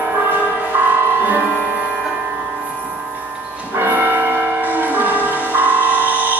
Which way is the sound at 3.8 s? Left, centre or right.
Right.